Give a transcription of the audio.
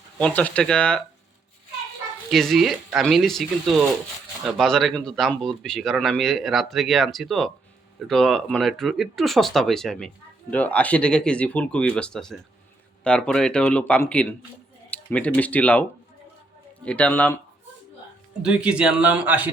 50 টাকা কেজি আমি নিছি, কিন্তু বাজারে কিন্তু দাম বহুত বেশি, কারণ আমি রাত্রে গিয়ে আনছি তো একটু মানে একটু একটু সস্তা পাইছি আমি। এটা 80 টাকা কেজি ফুলকপি বেচতেছে। তারপরে এটা হলো পামকিন, মিষ্টি লাউ, এটা আনলাম 2 কেজি আনলাম 80।